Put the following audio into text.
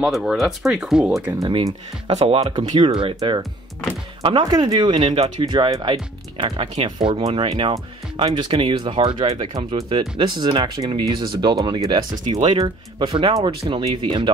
Motherboard. That's pretty cool looking. I mean, that's a lot of computer right there. I'm not going to do an M.2 drive. I can't afford one right now. I'm just going to use the hard drive that comes with it. This isn't actually going to be used as a build. I'm going to get an SSD later, but for now, we're just going to leave the M.